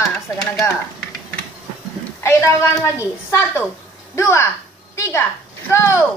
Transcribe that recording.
Astaga naga. Ayo kita lakukan lagi. 1, 2, 3, go!